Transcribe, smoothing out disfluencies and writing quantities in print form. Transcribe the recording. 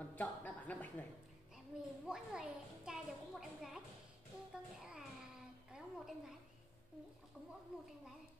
Chọn đáp án là 7 người. Tại vì mỗi người anh trai đều có một em gái, nhưng có nghĩa là có một em gái, có mỗi một em gái này.